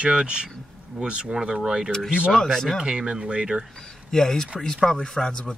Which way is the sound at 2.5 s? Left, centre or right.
Centre.